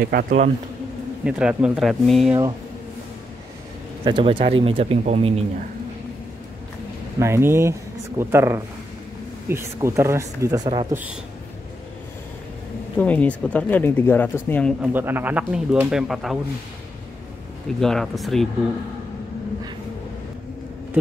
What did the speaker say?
Decathlon. Ini treadmill. Kita coba cari meja pingpong mininya. Nah, ini skuter. Ih, skuter 1.100.000. Itu mini skuternya ada yang 300 nih, yang buat anak-anak nih 2-4 tahun. 300.000. Itu.